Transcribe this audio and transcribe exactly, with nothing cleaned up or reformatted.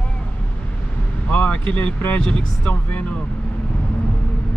Ó, aquele prédio ali que vocês estão vendo.